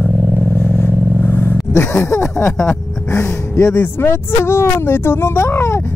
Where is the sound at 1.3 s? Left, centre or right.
Left.